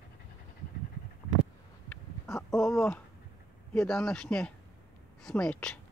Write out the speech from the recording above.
A ovo je današnje smeće.